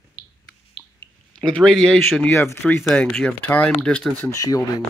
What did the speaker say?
With radiation, you have three things. You have time, distance, and shielding.